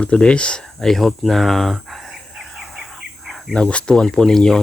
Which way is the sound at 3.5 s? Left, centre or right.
Left.